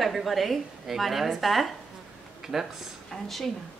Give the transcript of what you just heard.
Everybody. Hey My name is Beth. Canucks. And Sheena.